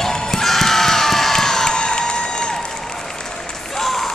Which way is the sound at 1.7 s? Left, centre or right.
Left.